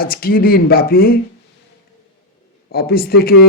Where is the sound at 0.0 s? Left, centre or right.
Left.